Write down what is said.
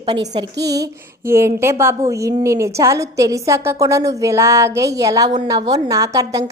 అనేసరికి, ఏంటే బాబు ఇన్ని నిజాలు తెలిసాక కూడా నువ్వు ఇలాగే ఎలా ఉన్నావో నాకు అర్థం.